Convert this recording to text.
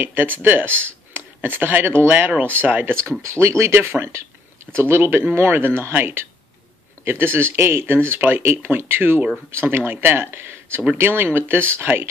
That's this. That's the height of the lateral side. That's completely different. It's a little bit more than the height. If this is 8, then this is probably 8.2 or something like that. So we're dealing with this height.